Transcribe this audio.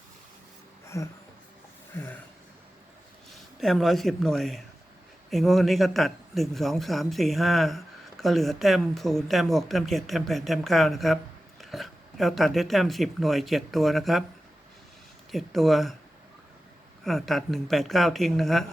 แต้ม110หน่วย ในงวดนี้ก็ตัด1 2 3 4 5ก็เหลือแต้ม0แต้ม6แต้ม7แต้ม8แต้ม9นะครับ แล้วตัดด้วยแต้ม10หน่วย7ตัวนะครับ7ตัว ตัด189ทิ้งนะฮะ